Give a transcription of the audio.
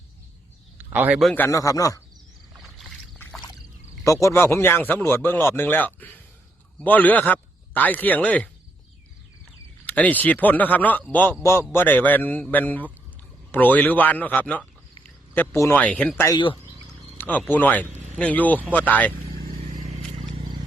เอาให้เบิ่งกันเนาะครับเนาะ ปรากฏว่าผมย่างสำรวจเบิ่งรอบหนึ่งแล้ว บ่เหลือครับ ตายเกลี้ยงเลย อันนี้ฉีดพ่นเนาะครับเนาะ บ่ได้แม่นโปรยหรือหว่านเนาะครับเนาะ แต่ปูน้อยเห็นไต่อยู่ อ้อ ปูน้อยยังอยู่บ่ตาย